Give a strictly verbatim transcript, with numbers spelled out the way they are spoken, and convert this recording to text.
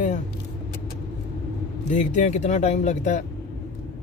देखते हैं कितना टाइम लगता है।